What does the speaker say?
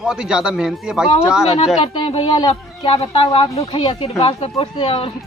बहुत ही ज्यादा मेहनती है भाई, बहुत मेहनत करते हैं भैया, क्या बताऊँ आप लोग का आशीर्वाद सपोर्ट से। और।